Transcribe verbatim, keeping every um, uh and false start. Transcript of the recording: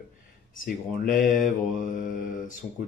Ses grandes lèvres, euh, son côté.